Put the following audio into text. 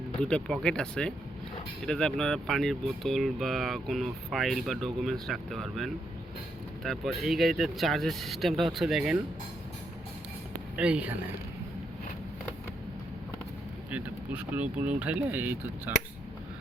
দুটা পকেট আছে, এটাতে আপনারা পানির বোতল বা কোনো ফাইল বা ডকুমেন্টস রাখতে পারবেন। তারপর এই গাড়িতে চার্জের সিস্টেমটা হচ্ছে দেখেন এইখানে, এটা পুশ করে উপরে উঠাইলে এই তো চার্জ।